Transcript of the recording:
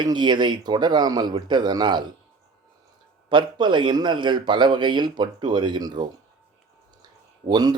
தொடங்கியதை தொடராமல் விட்டதனால் பற்பல இன்னல்கள் பல வகையில் பட்டு வருகின்றோம்.